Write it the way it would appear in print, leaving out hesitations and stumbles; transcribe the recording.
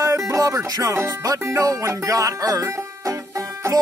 Blubber chunks, but no one got hurt.